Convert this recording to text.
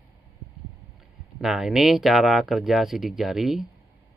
Nah, ini cara kerja sidik jari.